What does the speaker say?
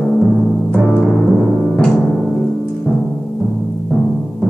(no speech)